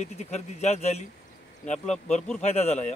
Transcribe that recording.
मेथीची खरेदी जास्त झाली आणि आपला भरपूर फायदा झाला या.